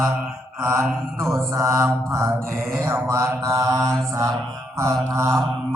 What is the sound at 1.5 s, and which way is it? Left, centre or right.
Mantra, right.